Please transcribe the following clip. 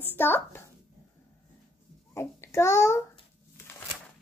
Stop. And go.